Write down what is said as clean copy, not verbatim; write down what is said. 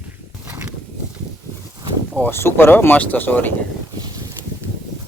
ઓ super હો, મસ્ત sorry.